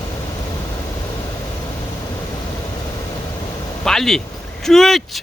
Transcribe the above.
빨리 쭉.